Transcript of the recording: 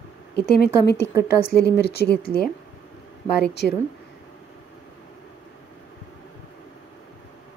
इथे मी कमी तिखट असलेली मिरची घेतली आहे बारीक चिरून.